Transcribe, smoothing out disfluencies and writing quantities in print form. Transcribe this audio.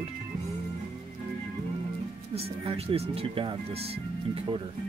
This actually isn't too bad, this encoder.